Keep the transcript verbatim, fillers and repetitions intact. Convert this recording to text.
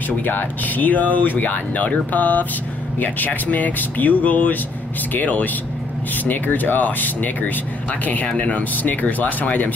So we got Cheetos, we got Nutter Puffs, we got Chex Mix, Bugles, Skittles, Snickers. Oh, Snickers. I can't have none of them Snickers. Last time I had them